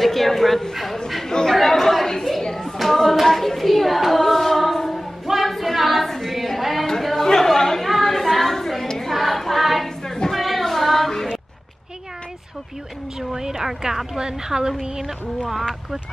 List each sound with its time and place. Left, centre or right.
0.0 s speech: centre
1.0 s chatter: centre
2.8 s hands: centre
5.2 s a sound: centre
7.0 s chatter: centre
8.0 s a sound: centre
10.0 s a sound: left
10.3 s child singing: centre
13.2 s a woman's voice: centre
14.7 s a woman's voice: centre